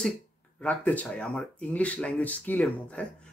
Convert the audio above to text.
রাখতে চাই আমার ইংলিশ ল্যাঙ্গুয়েজ স্কিলের মধ্যে।